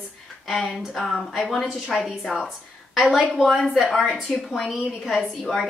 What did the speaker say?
And I wanted to try these out. I like ones that aren't too pointy because you are